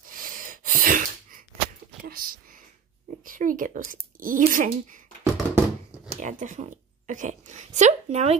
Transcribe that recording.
Gosh, make sure we get those even. Yeah, definitely. Okay, so now I